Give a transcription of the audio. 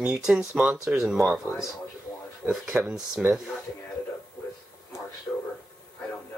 Mutants, Monsters, and Marvels with Kevin Smith. Nothing added up with Mark Stover. I don't know.